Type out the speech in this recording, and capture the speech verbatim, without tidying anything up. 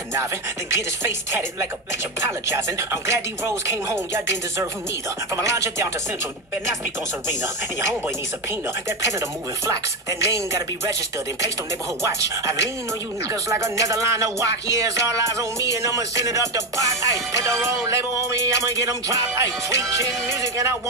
Conniving, then get his face tatted like a bitch apologizing. I'm glad D Rose came home, y'all didn't deserve him neither. From Alondra down to Central, better not speak on Serena. And your homeboy needs a subpoena. That predator moving flocks. That name gotta be registered and placed on neighborhood watch. I lean on you niggas like another line of walk. Yeah, it's all eyes on me and I'ma send it up the pot. Ay, put the wrong label on me, I'ma get them dropped. Ay, sweet chin music and I won't.